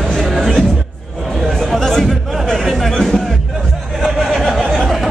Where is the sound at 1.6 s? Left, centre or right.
Centre.